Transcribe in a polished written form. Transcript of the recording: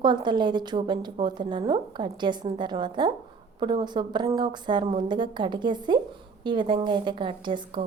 కొలతలు అయితే చూపించబోతున్నాను. కట్ చేసిన తర్వాత ఇప్పుడు శుభ్రంగా ఒకసారి ముందుగా కడిగేసి ఈ విధంగా అయితే కట్ చేసుకోవాలి.